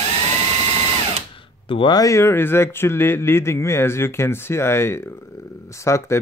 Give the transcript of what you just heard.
The wire is actually leading me. As you can see, I sucked a